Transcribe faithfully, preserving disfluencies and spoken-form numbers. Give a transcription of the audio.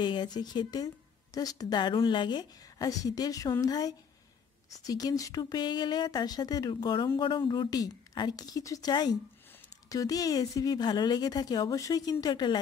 হয়ে গেছে, খেতে জাস্ট দারুণ লাগে। আর শীতের সন্ধ্যায় চিকেন স্টু পেয়ে গেলে তার সাথে গরম গরম রুটি, আর কি কিছু চাই? যদি এই রেসিপি ভালো লেগে থাকে অবশ্যই কিন্তু একটা লাইক।